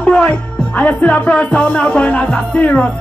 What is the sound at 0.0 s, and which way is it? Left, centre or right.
Music, centre.